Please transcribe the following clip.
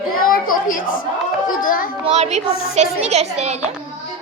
Bu mor popit. Bu da Mor bir popit. Sesini gösterelim.